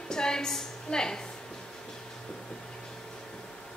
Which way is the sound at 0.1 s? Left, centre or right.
Centre.